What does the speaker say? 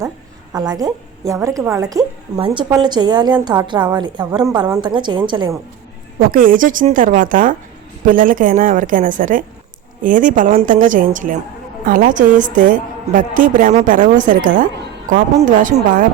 అలాగే ఎవరికి వాళ్ళకి మంచి పనులు చేయాలి అని థాట్ రావాలి. ఎవరం బలవంతంగా చేయించలేము. ఒక ఏజ్ వచ్చిన తర్వాత పిల్లలకైనా ఎవరికైనా సరే ఏది బలవంతంగా చేయించలేము. అలా చేయిస్తే భక్తి ప్రేమ పెరగవు సరికదా, కోపం ద్వేషం బాగా.